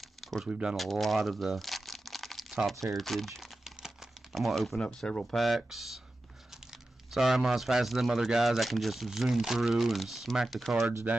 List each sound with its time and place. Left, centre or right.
0.0 s a sound: centre
0.5 s speech: centre
0.7 s crumpling: centre
4.7 s speech: centre
5.3 s speech: centre
11.1 s speech: centre